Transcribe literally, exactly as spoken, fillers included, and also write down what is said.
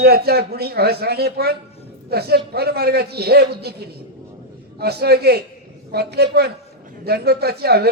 शरीराच्या गुणी अहसानेपण तसेच परमार्गाची हे बुद्धी केली. असळगे, पतलेपण, दंडोताची.